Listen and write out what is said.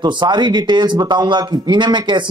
तो सारी डिटेल्स बताऊंगा कि पीने में कैसी।